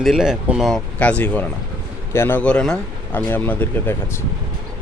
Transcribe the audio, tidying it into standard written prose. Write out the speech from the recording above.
দিলে কোনো কাজই করে না। কেন করে না আমি আপনাদেরকে দেখাচ্ছি।